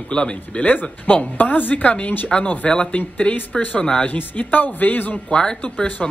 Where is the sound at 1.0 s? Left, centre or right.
Left.